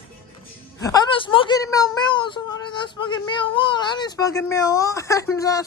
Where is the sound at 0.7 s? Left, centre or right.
Centre.